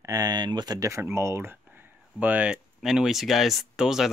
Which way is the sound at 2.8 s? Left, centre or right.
Centre.